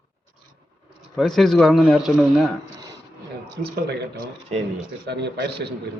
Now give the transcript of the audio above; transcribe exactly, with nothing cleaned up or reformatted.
Fire சர்வீஸுக்கு வாங்கன்னு யார் சொன்னதுங்க? பிரின்ஸ்பல்கிட்ட கேட்டோம். சரி. சரி சார், நீங்கள் ஃபயர் ஸ்டேஷன் போயிருங்க.